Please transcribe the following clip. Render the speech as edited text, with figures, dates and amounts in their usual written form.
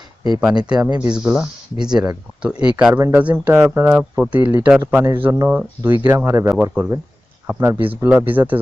এই পানিতে আমি বীজগুলা ভিজিয়ে রাখবো। তো এই কার্বেন্ডাজিমটা আপনারা প্রতি লিটার পানির জন্য 2 গ্রাম হারে ব্যবহার করবেন। আপনার বীজগুলা ভিজাতে।